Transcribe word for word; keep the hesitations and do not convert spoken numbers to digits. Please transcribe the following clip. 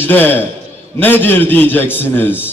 Müjde nedir diyeceksiniz.